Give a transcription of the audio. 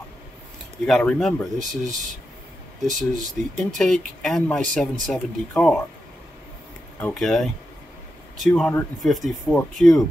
You got to remember, this is the intake and my 770 carb. Okay, 254 cube.